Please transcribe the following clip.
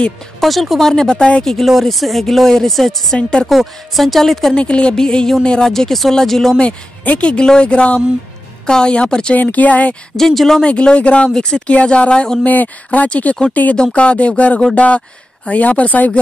कौशल कुमार ने बताया कि गिलोय रिसर्च सेंटर को संचालित करने के लिए BAU ने राज्य के 16 जिलों में एक एक गिलोय ग्राम का यहाँ पर चयन किया है। जिन जिलों में गिलोय ग्राम विकसित किया जा रहा है उनमें रांची के खूंटी, दुमका, देवघर, गोड्डा, यहाँ पर।